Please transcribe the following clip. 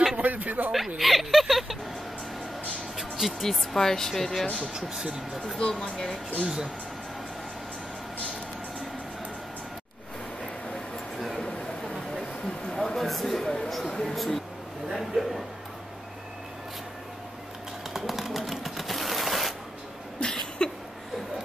Beni almayın. Çok ciddi sipariş veriyor. Çok çok çok seri bir dakika. Hızlı olman gerek. O yüzden. Çok.